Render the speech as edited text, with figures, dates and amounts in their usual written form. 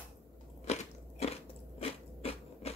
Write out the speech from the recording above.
(no speech)